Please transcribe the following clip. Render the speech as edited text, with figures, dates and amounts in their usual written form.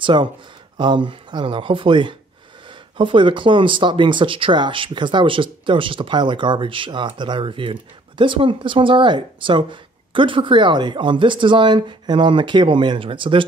So I don't know. Hopefully the clones stop being such trash, because that was just a pile of garbage that I reviewed. But this one's all right. So good for Creality on this design and on the cable management. So there's